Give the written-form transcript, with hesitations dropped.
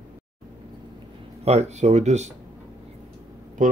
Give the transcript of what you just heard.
All right, so we just put